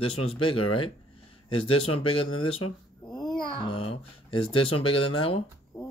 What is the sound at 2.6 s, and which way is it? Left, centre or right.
Speech, left.